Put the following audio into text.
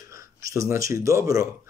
Што значи добро.